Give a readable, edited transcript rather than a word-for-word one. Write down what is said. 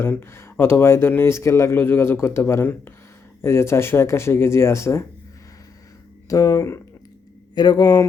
অথবা এই ধরনের স্কেল লাগলেও যোগাযোগ করতে পারেন। এই যে 481 কেজি আছে। তো এরকম।